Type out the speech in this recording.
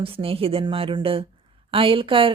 സ്നേഹിതന്മാരുണ്ട്. അയൽക്കാരൻ.